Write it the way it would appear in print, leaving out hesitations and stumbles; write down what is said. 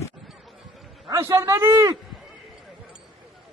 عاش الملك.